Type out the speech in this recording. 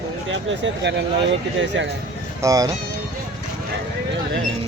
ते आपल्या शेतकऱ्यांना किती शेळ्या. हा ना.